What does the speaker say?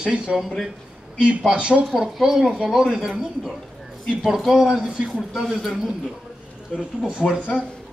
Se hizo hombre y pasó por todos los dolores del mundo y por todas las dificultades del mundo, pero tuvo fuerza.